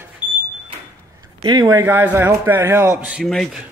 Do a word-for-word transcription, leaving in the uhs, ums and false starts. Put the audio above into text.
Anyway, guys, I hope that helps. You make